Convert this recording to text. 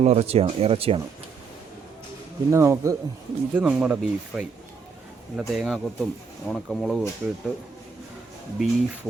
ഇറച്ചിയാണ്. പിന്നെ നമുക്ക് ഇത് നമ്മുടെ ബീഫ് ഫ്രൈ, നല്ല തേങ്ങാക്കൊത്തും ഉണക്കമുളകും ഒക്കെ ഇട്ട് ബീഫ്.